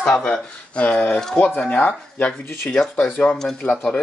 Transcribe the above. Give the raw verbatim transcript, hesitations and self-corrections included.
Podstawę e, chłodzenia. Jak widzicie, ja tutaj zdjąłem wentylatory.